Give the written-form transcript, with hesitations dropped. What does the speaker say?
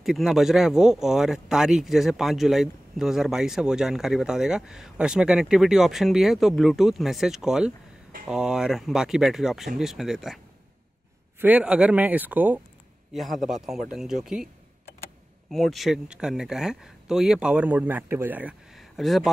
कितना बज रहा है वो, और तारीख जैसे 5 जुलाई 2022 है वो जानकारी बता देगा। और इसमें कनेक्टिविटी ऑप्शन भी है, तो Bluetooth, message, call और बाकी बैटरी ऑप्शन भी इसमें देता है। फिर अगर मैं इसको यहाँ दबाता हूँ बटन जो कि मोड चेंज करने का है, तो ये पावर मोड में एक्टिव हो जाएगा। अब जैसे